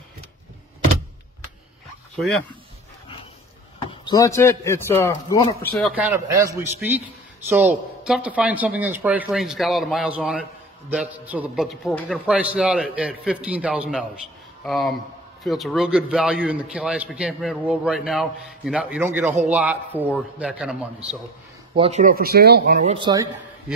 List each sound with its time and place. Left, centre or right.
2.1 s speech: centre
3.9 s a man's voice: centre
21.7 s speech: right
22.8 s speech: centre